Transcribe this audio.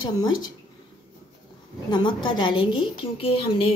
चम्मच नमक का डालेंगे, क्योंकि हमने।